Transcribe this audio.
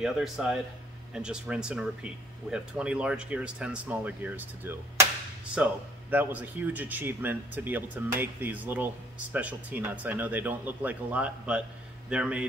The other side, and just rinse and repeat. We have 20 large gears, 10 smaller gears to do. So that was a huge achievement to be able to make these little special T-nuts. I know they don't look like a lot, but they're made.